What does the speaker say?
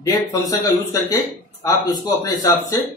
Date function का use करके आप इसको अपने हिसाब से।